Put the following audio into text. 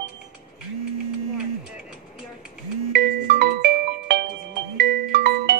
More. You're